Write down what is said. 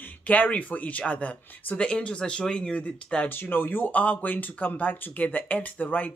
Carry for each other. So the angels are showing you that, you know, you are going to come back together at the right